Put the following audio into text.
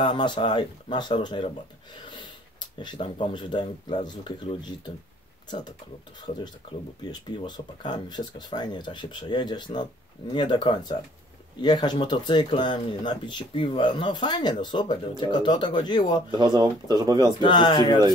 Masa, masa różnej roboty. Jeśli tam komuś wydają dla zwykłych ludzi, to co to klub? To wchodzisz do klubu, pijesz piwo z chłopakami, wszystko jest fajnie, tam się przejedziesz, no nie do końca. Jechać motocyklem, napić się piwa, no fajnie, no super, tylko to chodziło. Dochodzą też obowiązki, Tak, oprócz przywilejów.